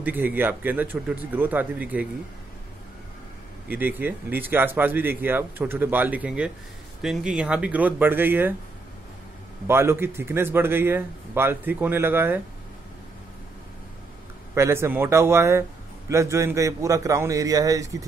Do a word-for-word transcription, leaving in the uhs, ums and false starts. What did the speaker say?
दिखेगी आपके अंदर, छोटी छोटी सी ग्रोथ आती हुई दिखेगी। ये देखिए लीच के आसपास भी देखिए आप, छोटे छोटे बाल दिखेंगे। तो इनकी यहाँ भी ग्रोथ बढ़ गई है, बालों की थिकनेस बढ़ गई है, बाल थिक होने लगा है, पहले से मोटा हुआ है। प्लस जो इनका ये पूरा क्राउन एरिया है इसकी।